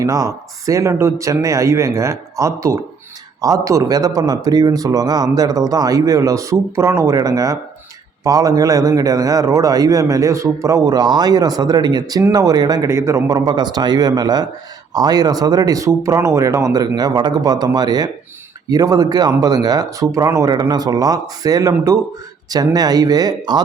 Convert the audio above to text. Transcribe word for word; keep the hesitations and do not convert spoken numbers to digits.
Salem to Chennai ஹைவேங்க. Attur Attur வெதப்பண்ண பிரிவுன்னு சொல்லுவாங்க. அந்த இடத்துல தான் ஹைவேவில் சூப்பரான ஒரு இடங்க. பாலங்கெல்லாம் எதுவும் கிடையாதுங்க. ரோடு ஹைவே மேலேயே சூப்பராக ஒரு ஆயிரம் சதுரடிங்க. சின்ன ஒரு இடம் கிடைக்கிறது ரொம்ப ரொம்ப கஷ்டம். ஹைவே மேலே ஆயிரம் சதுரடி சூப்பரான ஒரு இடம் வந்திருக்குங்க. வடக்கு பார்த்த மாதிரி இருபதுக்கு ஐம்பதுங்க. சூப்பரான ஒரு இடம்னே சொல்லலாம். Salem to Chennai highway.